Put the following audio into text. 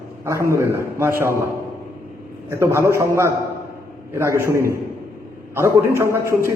আলহামদুলিল্লাহ, মাশাআল্লাহ। এত ভালো সংবাদ এর আগে শুনিনি। আরো কঠিন সংবাদ শুনছি।